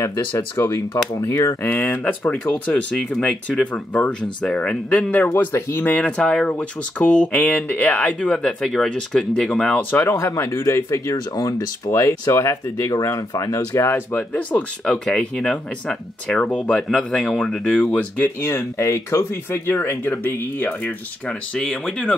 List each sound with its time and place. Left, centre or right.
0.0 s speech: left
1.6 s speech: left
2.7 s speech: centre
5.3 s speech: left
8.5 s speech: centre
9.8 s speech: left
11.3 s speech: left
19.6 s speech: left
21.3 s speech: centre